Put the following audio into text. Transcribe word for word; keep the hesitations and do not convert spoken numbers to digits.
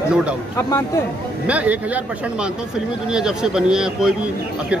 No doubt. आप मानते हैं? मैं एक हज़ार परसेंट मानता हूँ। फिल्मी दुनिया जब से बनी है, कोई भी आखिर।